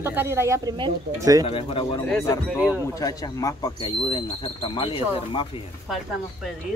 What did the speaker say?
Tocar ir allá primero. Sí. Otra vez fuera bueno buscar dos muchachas más para que ayuden a hacer tamales y hacer más, fíjate. Faltan los pedidos.